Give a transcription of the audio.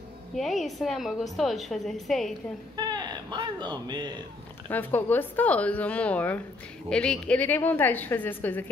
E é isso, né, amor? Gostou de fazer receita? É, mais ou menos. Mas ficou gostoso, amor. Ficou Ele tem vontade de fazer as coisas.